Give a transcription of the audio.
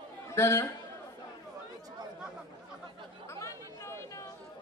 Then.